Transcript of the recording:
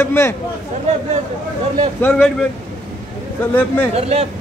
में sir, wait wait sir, left में।